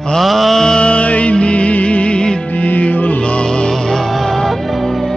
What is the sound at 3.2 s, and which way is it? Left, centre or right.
Music, left.